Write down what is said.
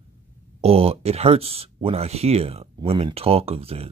Or it hurts when I hear women talk of their